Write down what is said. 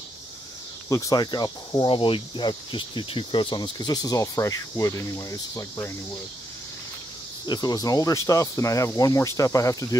Looks like I'll probably have to just do two coats on this because this is all fresh wood anyways. It's like brand new wood. If it was an older stuff, then I have one more step I have to do.